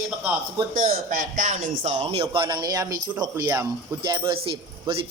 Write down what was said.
ประกอบสกูตเตอร์ 8912 มีอุปกรณ์ดังนี้ครับ มีชุดหกเหลี่ยม กุญแจเบอร์ 10 เบอร์